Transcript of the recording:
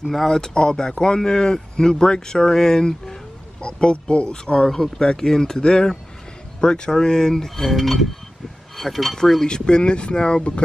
Now it's all back on there. New brakes are in. Both bolts are hooked back into there. Brakes are in, and I can freely spin this now because